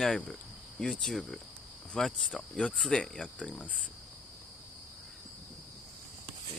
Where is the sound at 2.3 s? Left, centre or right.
Centre.